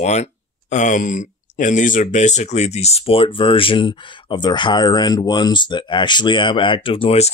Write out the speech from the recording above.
Want. And these are basically the sport version of their higher end ones that actually have active noise.